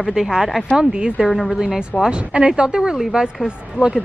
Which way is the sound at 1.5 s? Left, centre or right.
Centre.